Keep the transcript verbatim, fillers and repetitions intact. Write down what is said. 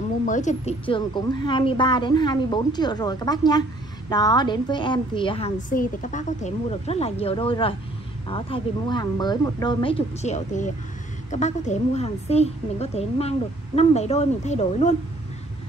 Mua mới trên thị trường cũng hai mươi ba đến hai mươi bốn triệu rồi các bác nha. Đó, đến với em thì hàng si thì các bác có thể mua được rất là nhiều đôi rồi. Đó, thay vì mua hàng mới một đôi mấy chục triệu thì các bác có thể mua hàng si, mình có thể mang được năm bảy đôi mình thay đổi luôn.